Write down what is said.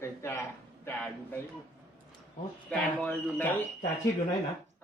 แต่จ่าอยู่ไหน อ๋อ จ่าหน่อยอยู่ไหน จ่าชีพอยู่ไหนนะ